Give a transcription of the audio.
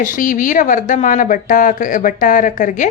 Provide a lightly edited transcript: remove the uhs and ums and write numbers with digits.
Shri ವೀರವರ್ಧಮಾನ ಭಟ್ಟಾರಕರಿಗೆ.